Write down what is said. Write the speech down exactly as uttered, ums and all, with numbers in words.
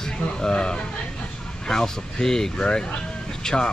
Uh, House of Pig, right? Chop.